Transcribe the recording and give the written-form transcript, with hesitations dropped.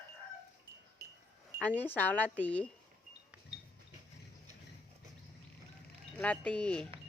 อันนี้สาวลาตี ลาตี